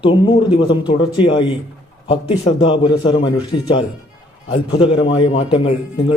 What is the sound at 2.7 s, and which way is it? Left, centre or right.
Speech, centre.